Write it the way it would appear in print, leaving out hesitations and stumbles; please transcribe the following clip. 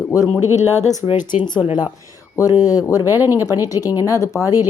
ஒரு முடிவில்லாத சுழற்சின்னு சொல்லலாம். ஒரு வேலை நீங்கள் பண்ணிகிட்ருக்கீங்கன்னா அது பாதியிலே.